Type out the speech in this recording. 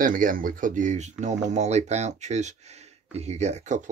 Same again, we could use normal MOLLE pouches. You could get a couple